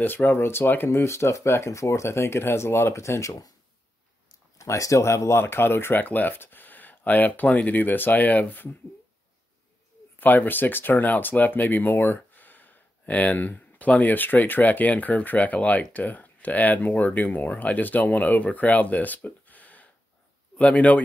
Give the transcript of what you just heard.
This railroad, so I can move stuff back and forth. I think it has a lot of potential. I still have a lot of Kato track left. I have plenty to do this. I have 5 or 6 turnouts left, maybe more, and plenty of straight track and curved track alike to add more or do more. I just don't want to overcrowd this, but let me know what